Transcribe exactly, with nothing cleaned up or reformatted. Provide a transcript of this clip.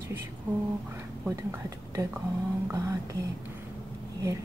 주시고 모든 가족들 건강하게 이해를.